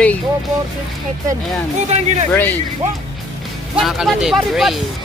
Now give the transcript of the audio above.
2, 4, 6, 8, 10. Ayan. Braid. Mga kaludi, braid.